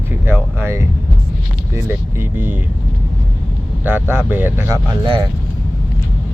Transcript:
SQLi Select DB Database นะครับ อันแรก